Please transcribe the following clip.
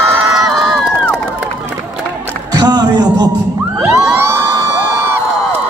Käärijä Pop.